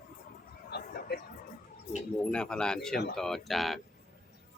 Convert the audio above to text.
อุโมงค์หน้าพระลานเชื่อมต่อจาก